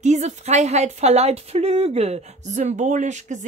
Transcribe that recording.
Diese Freiheit verleiht Flügel, symbolisch gesehen.